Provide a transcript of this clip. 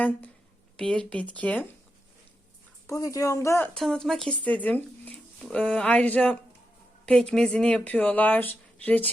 Bir bitki. Bu videomda tanıtmak istedim. Ayrıca pekmezini yapıyorlar. Reçel.